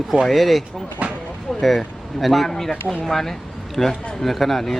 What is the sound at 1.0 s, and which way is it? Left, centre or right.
Speech, right.